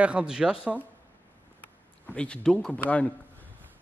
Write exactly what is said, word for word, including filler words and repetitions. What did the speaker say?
Erg enthousiast van. Een beetje donkerbruine.